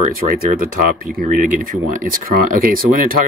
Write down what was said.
It's right there at the top. You can read it again if you want. It's chronic. Okay, so when they're talking